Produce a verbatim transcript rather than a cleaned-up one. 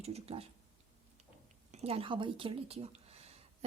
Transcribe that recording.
çocuklar. Yani havayı kirletiyor.